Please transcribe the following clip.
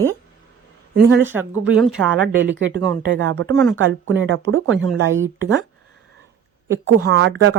ఎందుకంటే సగ్గుబియ్యం చాలా డెలికేట్గా ఉంటాయి కాబట్టి మనం కలుపుకునేటప్పుడు కొంచెం లైట్గా, ఎక్కువ హార్డ్గా.